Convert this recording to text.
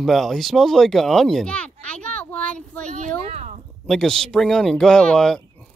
He smells like an onion. Dad, I got one for you. Like a spring onion. Go ahead, Wyatt.